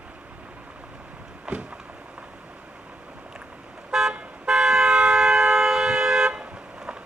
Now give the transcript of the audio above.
(no speech)